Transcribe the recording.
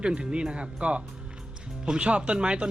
จนถึงนี่นะครับ ก็ ผมชอบต้นไม้ต้น